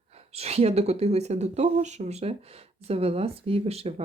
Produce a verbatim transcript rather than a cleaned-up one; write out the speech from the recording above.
Що я докотилася до того, що вже завела свій вишивальний.